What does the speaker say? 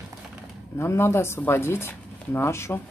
Нам надо освободить нашу